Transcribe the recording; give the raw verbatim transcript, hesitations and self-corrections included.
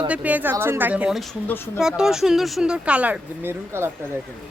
মধ্যে পেয়ে যাচ্ছেন। দেখেন অনেক সুন্দর সুন্দর কত সুন্দর সুন্দর কালার। যে মেরুন কালারটা দেখেন।